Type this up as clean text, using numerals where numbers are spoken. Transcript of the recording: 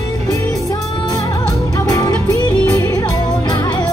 This song, I wanna feel it all night.